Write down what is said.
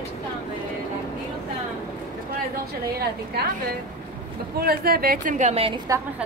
אותם ולהגדיל אותם בכל האזור של העיר העתיקה, ובפול הזה בעצם גם נפתח מחדש.